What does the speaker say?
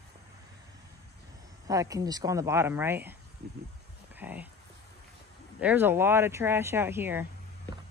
I can just go on the bottom, right? Mm-hmm. Okay. There's a lot of trash out here.